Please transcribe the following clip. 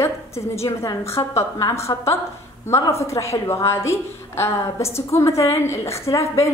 تدمجين مثلا مخطط مع مخطط، مرة فكرة حلوة هذه، بس تكون مثلا الاختلاف بين.